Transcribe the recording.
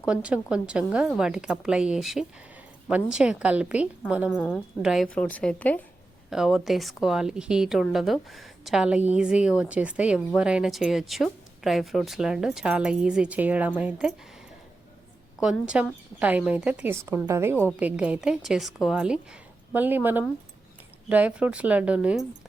కొంచెం కొంచెంగా వాటికి అప్లై చేసి మంచిగా కలిపి మనము డ్రై ఫ్రూట్స్ అయితే ఒత్తేసుకోవాలి. హీట్ ఉండదు, చాలా ఈజీగా వచ్చేస్తే ఎవరైనా చేయొచ్చు. డ్రై ఫ్రూట్స్ లడ్డు చాలా ఈజీ చేయడం అయితే, కొంచెం టైం అయితే తీసుకుంటుంది, ఓపికగా అయితే చేసుకోవాలి. మళ్ళీ మనం డ్రై ఫ్రూట్స్ లడ్డుని